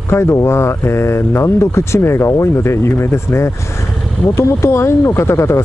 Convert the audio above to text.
北海道は、難読地名が多いので有名ですね。もともとアイヌの方々が